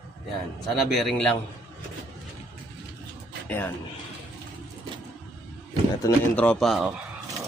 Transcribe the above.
Yan. Sana bearing lang. Ayan. Ito na yung tropa, oh.